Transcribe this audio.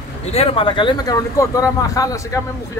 Είναι ρε μαλάκα, λέμε κανονικό. Τώρα άμα χάλασε κάμε μου.